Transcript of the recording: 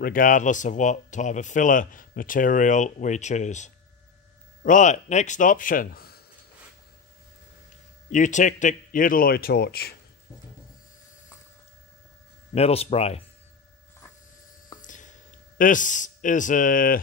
Regardless of what type of filler material we choose. Right, next option. Eutectic Eutalloy torch. Metal spray. This is a